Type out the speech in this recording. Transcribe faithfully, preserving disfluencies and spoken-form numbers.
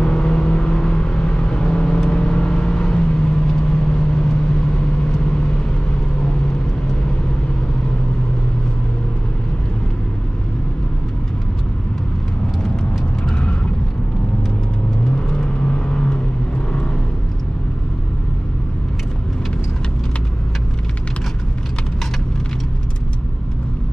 (no speech)